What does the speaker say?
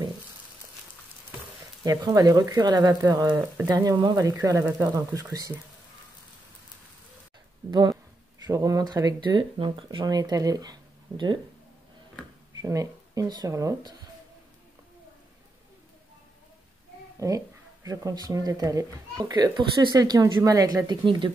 Et après, on va les recuire à la vapeur. Au dernier moment, on va les cuire à la vapeur dans le couscoussier. Bon, je vous remontre avec deux. Donc, j'en ai étalé deux. Je mets une sur l'autre. Et je continue d'étaler. Donc, pour ceux et celles qui ont du mal avec la technique de